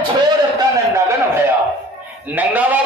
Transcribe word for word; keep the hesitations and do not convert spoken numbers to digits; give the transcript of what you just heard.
छोड़ तन नगन भया। नंगा।